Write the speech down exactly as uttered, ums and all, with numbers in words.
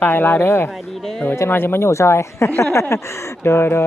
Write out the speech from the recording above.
ไปลายเด้อ สบายดีเด้อ โดยจังหน่อยจะมาอยู่ซอย โดยโดย.